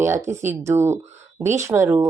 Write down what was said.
ಯಾಚಿಸಿದ್ದು. ಭೀಷ್ಮರು.